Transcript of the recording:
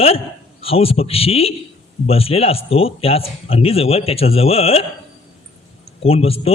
हंस पक्षी बसलेला असतो. त्याच फांदीजवळ, त्याच्याजवळ कोण बसतो?